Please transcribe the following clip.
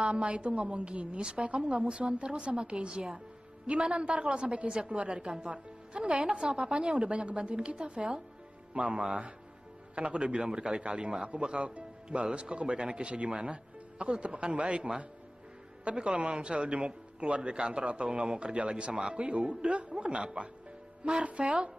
Mama itu ngomong gini supaya kamu nggak musuhan terus sama Kezia. Gimana ntar kalau sampai Kezia keluar dari kantor? Kan nggak enak sama papanya yang udah banyak ngebantuin kita, Vel. Mama, kan aku udah bilang berkali-kali, Ma. Aku bakal bales kok kebaikannya Kezia gimana. Aku tetap akan baik, Ma. Tapi kalau emang misalnya dia mau keluar dari kantor atau nggak mau kerja lagi sama aku, ya udah. Emang kenapa? Marvel,